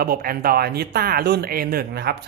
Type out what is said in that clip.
ระบบ Android Neta รุ่น A1 นะครับ